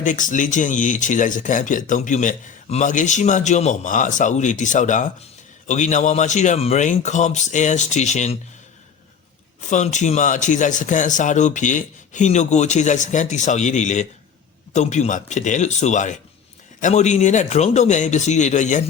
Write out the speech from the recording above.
လေ့ကျင့်ရေးအခြေစိုက်စခန်းအဖြစ်အသုံးပြုမဲ့မာဂေရှိမာကျွန်းပေါ်မှာအဆောက်အဦတွေတည်ဆောက်တာ၊အိုကီနာဝါမှာရှိတဲ့ Marine Corps Air Station Futenma အခြေစိုက်စခန်းအစားထိုးဖြစ်ဟီနိုကိုအခြေစိုက်စခန်းတည်ဆောက်ရေးတွေလည်းအသုံးပြုမှာဖြစ်တယ်လို့ဆိုပါတယ်။ MOD အနေနဲ့ drone တုံ့ပြန်ရေးပစ္စည်းတွေအတွက်ရက်